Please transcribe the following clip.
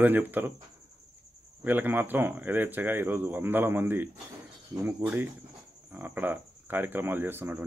అని చెప్తారు. వీళ్ళకి మాత్రం యథేచ్ఛగా ఈరోజు వందల మంది గుమికూడి అక్కడ కార్యక్రమాలు చేస్తున్నటువంటి.